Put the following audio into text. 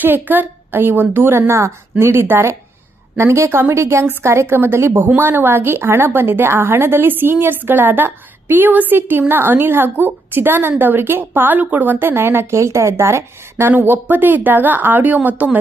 ಶೇಖರ್ ಈ ಒಂದು ದೂರನ್ನ ನೀಡಿದ್ದಾರೆ. ನನಗೆ ಕಾಮಿಡಿ ಗ್ಯಾಂಗ್ಸ್ ಕಾರ್ಯಕ್ರಮದಲ್ಲಿ ಬಹುಮಾನವಾಗಿ ಹಣ ಬಂದಿದೆ. ಆ ಹಣದಲ್ಲಿ ಸೀನಿಯರ್ಸ್ಗಳಾದ ಪಿಯುಸಿ ಟೀಮ್ನ ಅನಿಲ್ ಹಾಗೂ ಚಿದಾನಂದ್ ಅವರಿಗೆ ಪಾಲು ಕೊಡುವಂತೆ ನಯನ ಕೇಳ್ತಾ ಇದ್ದಾರೆ. ನಾನು ಒಪ್ಪದೇ ಇದ್ದಾಗ ಆಡಿಯೋ ಮತ್ತು